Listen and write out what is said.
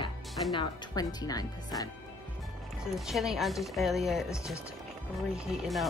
I'm now at 29%. So the chili I did earlier is just reheating up.